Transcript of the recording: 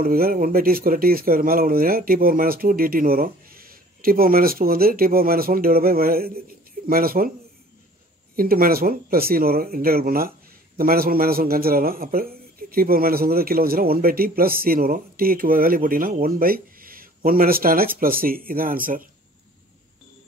One by t square, t square மேலே ஒன்று வந்தீங்கன்னா D power minus two டிடின்னு வரும். D power minus two வந்து t power minus one divide by minus one into minus one plus சின்னு வரும். Integral பண்ணால் இந்த minus one minus one cancel ஆகும். அப்போ D power minus one கீழே வந்துச்சுன்னா one by D plus சின்னு வரும். டிக்கு வேல்யூ போட்டிங்கன்னா one by one minus tan x plus c. இதுதான் ஆன்சர்.